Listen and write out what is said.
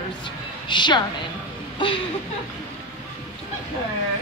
Sherman.